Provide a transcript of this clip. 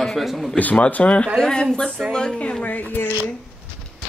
It's my turn? Go ahead, flip the little camera. Yeah.